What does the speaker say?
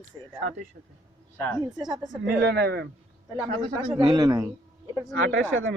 এটা সাথে সাথে। মিলছে সাথে সাথে? মিলে নাই ম্যাম। তাহলে আমরা ওই পাশে যাই। মিলে নাই। এ পাশে। 28 সাথে।